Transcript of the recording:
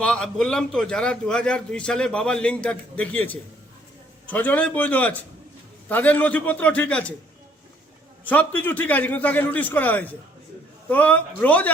বললাম তো, যারা 2002 সালে বাবার লিঙ্ক দেখিয়েছে, ছজনেই বৈধ আছে, তাদের নথিপত্র ঠিক আছে, সব কিছু ঠিক আছে, কিন্তু তাকে নোটিশ করা হয়েছে। তো রোজ।